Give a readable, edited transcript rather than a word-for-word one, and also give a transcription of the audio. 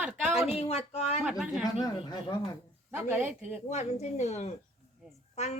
ดเก่า อันนี้งวดก่อน งวดมาหานี่ เราก็ได้ถือ งวดวันที่ 1ฟัง